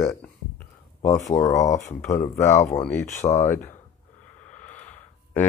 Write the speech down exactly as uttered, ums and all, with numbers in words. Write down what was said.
Muffler off and put a valve on each side.